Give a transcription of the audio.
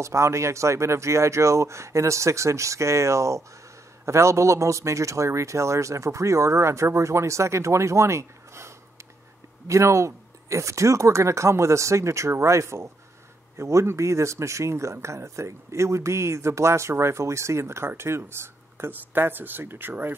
Pounding excitement of G.I. Joe in a 6-inch scale. Available at most major toy retailers and for pre-order on February 22nd, 2020. You know, if Duke were going to come with a signature rifle, it wouldn't be this machine gun kind of thing. It would be the blaster rifle we see in the cartoons, because that's his signature rifle.